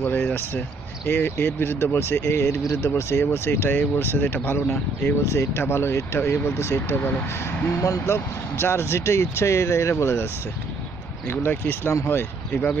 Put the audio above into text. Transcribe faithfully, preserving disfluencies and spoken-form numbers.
বলে যাচ্ছে, এ এর বিরুদ্ধে বলছে, এ এর বিরুদ্ধে বলছে, এ বলছে এটা, এ বলছে এটা ভালো না, এ বলছে এটা ভালো, এটা এ বলতেছে এটা ভালো, মতলব যার যেটা ইচ্ছা এরা এরা বলে যাচ্ছে। এগুলা কি ইসলাম হয় এভাবে?